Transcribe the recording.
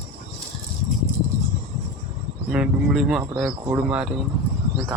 અને ડુંગળીમાં આપણે ઘોડ મારીને.